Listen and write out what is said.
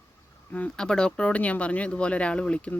അപ്പോൾ ഡോക്ടറോട് ഞാൻ പറഞ്ഞു ഇതുപോലെ ഒരാൾ വിളിക്കുന്നു.